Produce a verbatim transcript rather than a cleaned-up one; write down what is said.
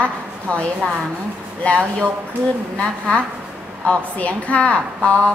ถอยหลังแล้วยกขึ้นนะคะ ออกเสียงค่ะปอ